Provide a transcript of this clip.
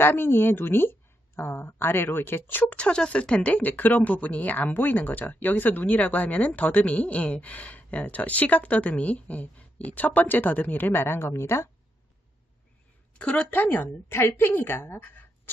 까민이의 눈이 아래로 이렇게 축 처졌을 텐데 이제 그런 부분이 안 보이는 거죠. 여기서 눈이라고 하면은 더듬이, 예, 저 시각 더듬이, 예, 이 첫 번째 더듬이를 말한 겁니다. 그렇다면 달팽이가